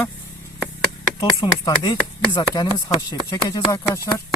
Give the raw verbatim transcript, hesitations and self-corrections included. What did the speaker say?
Toz humustan değil, bizzat kendimiz haşlayıp çekeceğiz arkadaşlar.